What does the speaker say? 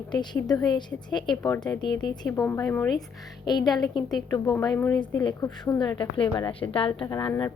অনেকটাই সিদ্ধ হয়ে এসেছে। এ পর্যায়ে দিয়ে দিয়েছি বোম্বাই মরিচ। এই ডালে কিন্তু একটু বোম্বাই মরিচ দিলে খুব সুন্দর একটা ফ্লেভার আসে। ডালটা রান্নার।